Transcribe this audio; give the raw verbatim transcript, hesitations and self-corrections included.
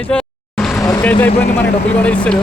అయితే వర్క్ అయితే అయిపోయింది, మనకి డబ్బులు కూడా ఇస్తారు.